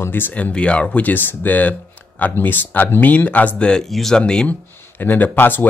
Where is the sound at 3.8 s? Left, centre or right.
Centre.